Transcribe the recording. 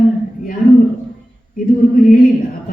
ಯಾರು ಇದುವರೆಗೂ ಹೇಳಿಲ್ಲ. ಆ.